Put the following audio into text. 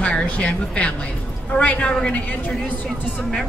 Entire Shamu family. But right now we're going to introduce you to some members.